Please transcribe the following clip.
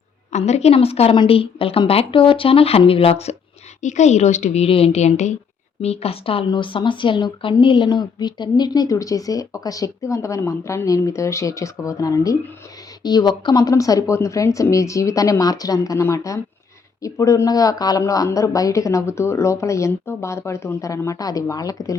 అందరికీ నమస్కారం అండి. Welcome back to our channel Hanvi vlogs. ఇక ఈరోజు వీడియో ఏంటి అంటే, మీ కష్టాలను, సమస్యలను, కన్నీళ్లను వీటన్నిటినీ తుడిచేసే ఒక శక్తివంతమైన మంత్రాన్ని నేను మీతో షేర్ చేసుకోబోతున్నానండి. ఈ ఒక్క మంత్రం సరిపోతుంది ఫ్రెండ్స్ మీ జీవితాన్ని మార్చడానికి అన్నమాట. ఇప్పుడున్న కాలంలో అందరూ బయటకు నవ్వుతూ లోపల ఎంతో బాధపడుతూ ఉంటారనమాట. అది వాళ్ళకి తెలుసు.